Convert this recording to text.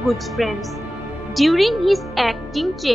Good friends. During his acting